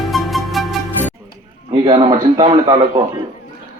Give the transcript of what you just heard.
ಈಗ ನಮ್ಮ ಚಿಂತಾಮಣಿ ತಾಲೂಕು.